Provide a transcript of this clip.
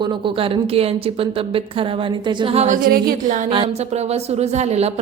नको, कारण की यांची पण तब्येत खराब आणि त्याच्यात चहा वगैरे घेतला आणि आमचा प्रवास सुरू झालेला.